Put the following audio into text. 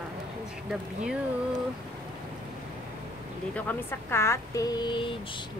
Here's the view. Dito kami sa cottage.